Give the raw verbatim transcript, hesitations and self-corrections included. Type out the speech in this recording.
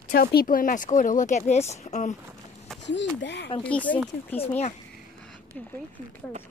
Tell people in my school to look at this. Um, Zoom back. I'm Keyston. Peace me out. You're way too close.